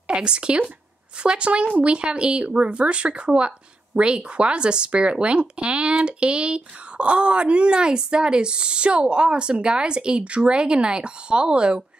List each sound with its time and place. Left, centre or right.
0.1 s speech: centre